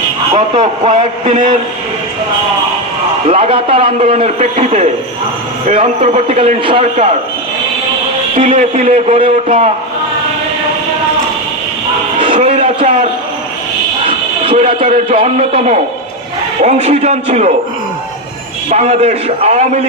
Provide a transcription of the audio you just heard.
গত কয়েকদিনের লাগাতার আন্দোলনের প্রেক্ষিতে এই অন্তর্বর্তীকালীন সরকার তিলে তিলে গড়ে ওঠা স্বৈরাচারের যে অন্যতম অংশীজন ছিল বাংলাদেশ আওয়ামী লীগ।